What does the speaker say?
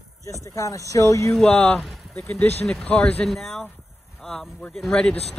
Just to kind of show you the condition the car's in now. We're getting ready to start.